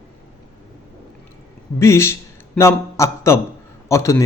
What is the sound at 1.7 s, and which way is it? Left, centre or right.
A man's voice, centre.